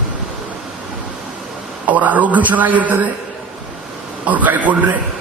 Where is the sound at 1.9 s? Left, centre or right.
Right.